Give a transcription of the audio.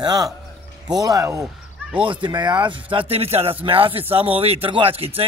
Ja, pola je ovo. Ovo su ti mejaši, šta ti misliš da su mejaši samo ovi trgovački centri?